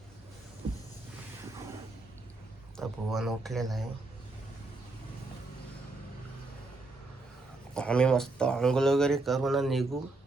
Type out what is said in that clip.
तर भुवन उठलेला आहे. आम्ही मस्त आंघोळ वगैरे करून निघू.